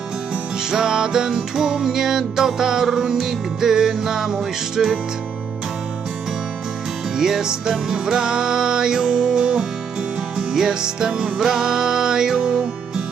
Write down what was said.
Żaden tłum nie dotarł nigdy na mój szczyt. Jestem w raju, jestem w raju.